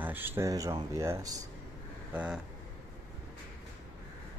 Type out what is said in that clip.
8 ژانویه است و.